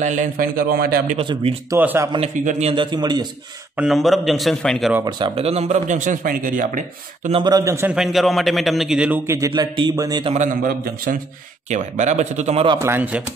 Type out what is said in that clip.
Line length find કરવા માટે આપણી પાસે વિડ્થ તો હશે, આપણને ફિગરની અંદરથી મળી જશે, પણ number of junctions find કરવા પડશે આપણે. તો number of junctions find કરીએ આપણે. તો number of junction find કરવા માટે મેં તમને કીધેલું કે જેટલા ટી બને એ તમારા number of junctions કહેવાય, બરાબર છે? તો તમારો આ પ્લાન છે.